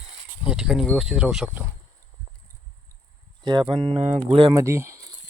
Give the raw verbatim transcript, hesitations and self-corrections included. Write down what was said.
या ठिकाणी व्यवस्थित राहू शकतो. ते आपण गुळ्यामध्ये.